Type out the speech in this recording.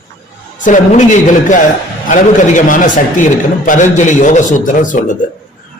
சில மூலிகைகளுக்கு அளவுக்கு அதிகமான சக்தி இருக்குன்னு பதஞ்சலி யோக சூத்திரம் சொல்லுது.